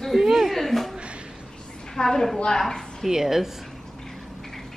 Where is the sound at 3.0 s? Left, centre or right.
Centre.